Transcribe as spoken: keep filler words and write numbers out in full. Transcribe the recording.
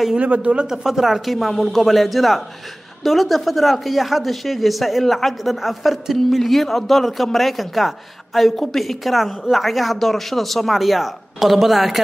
Iyo weliba dowladda federaalka iyo maamul goboleedyada. Dowladda federaalk ayaa hadda sheegaysa in lacag dhan afartan milyan oo dollarka Mareykanka ay ku bixi karaan lacagaha doorashada Soomaaliya. Qodobada.